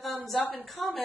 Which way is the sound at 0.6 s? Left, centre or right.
Centre.